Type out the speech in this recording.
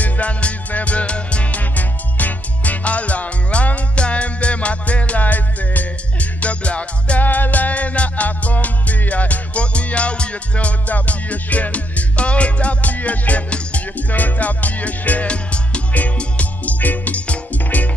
Is unreasonable. A long, long time them a tell I say the Black Star Line a come for I, but me a wait out of patience, out of patience, wait out of patience.